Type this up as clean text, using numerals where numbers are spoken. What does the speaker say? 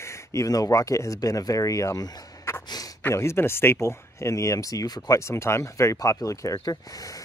Even though Rocket has been a very, you know, he's been a staple in the MCU for quite some time, very popular character.